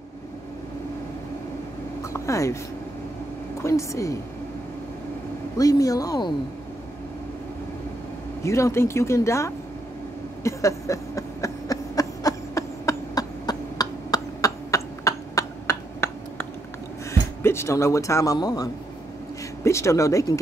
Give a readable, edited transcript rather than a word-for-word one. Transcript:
Clive, Quincy, leave me alone. You don't think you can die? Bitch don't know what time I'm on. Bitch don't know they can get.